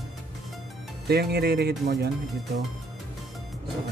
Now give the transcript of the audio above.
Ito yung i-reheat mo dyan. Ito.